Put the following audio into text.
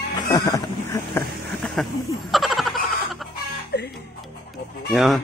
Yeah.